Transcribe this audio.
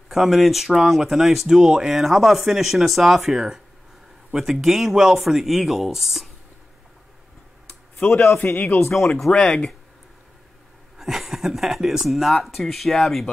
Coming in strong with a nice duel. And how about finishing us off here with the Gainwell for the Eagles? Philadelphia Eagles going to Greg. And that is not too shabby,